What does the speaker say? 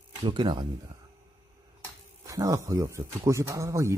쫓겨나갑니다. 탄화가 거의 없어요. 불꽃이 팍팍.